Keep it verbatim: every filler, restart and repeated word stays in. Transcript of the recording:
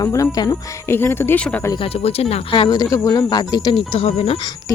আমি বললাম কেন, এখানে তো দেড়শো টাকা লেখা আছে। বলছে না। আর আমি ওদেরকে বললাম বাদ দিকটা নিতে হবে না।